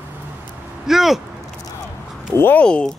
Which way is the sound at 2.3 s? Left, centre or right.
Left.